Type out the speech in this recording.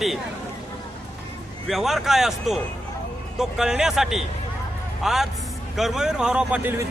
व्यवहार काय असतो तो कळण्यासाठी आज कर्मवीर भाऊराव पाटील.